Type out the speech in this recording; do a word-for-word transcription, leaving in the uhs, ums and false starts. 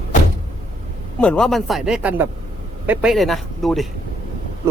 เหมือนว่ามันใส่ได้กันแบบเป๊ะๆเลยนะ ดูดิ